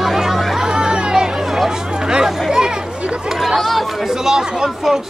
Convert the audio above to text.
Right. It's the last one, folks.